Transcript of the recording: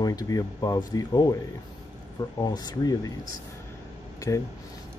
Going to be above the OA for all three of these. Okay.